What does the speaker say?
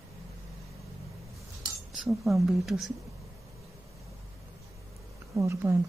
So from B to C 4.